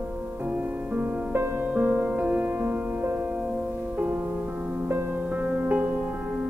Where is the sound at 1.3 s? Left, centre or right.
Right.